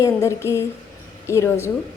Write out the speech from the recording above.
అందరికీ. ఈరోజు